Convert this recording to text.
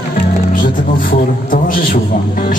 Że ten utwór towarzyszył wam.